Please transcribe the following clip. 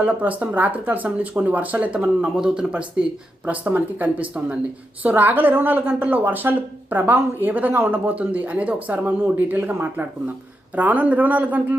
ప్రస్తుతం రాత్రికాల సంబంధించి కొన్ని వర్షాలు అయితే మనం నమోదవుతున్న పరిస్థితి ప్రస్తుతం మనకి కనిపిస్తోందండి. సో రాగల 24 గంటల్లో వర్షాల ప్రభావం ఏ విధంగా ఉండబోతుంది అనేది ఒకసారి మనము డీటెయిల్గా మాట్లాడుకుందాం. రానున్న 24 గంటల్లో.